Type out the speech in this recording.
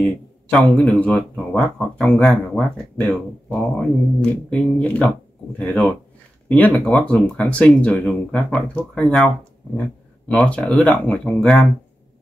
Trong cái đường ruột của bác hoặc trong gan của bác ấy, đều có những cái nhiễm độc cụ thể rồi. Thứ nhất là các bác dùng kháng sinh rồi dùng các loại thuốc khác nhau nhé. Nó sẽ ứ đọng ở trong gan.